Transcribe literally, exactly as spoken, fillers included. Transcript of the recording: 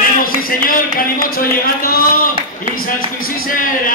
Sí, señor, Calimocho llegando y San Squishiser.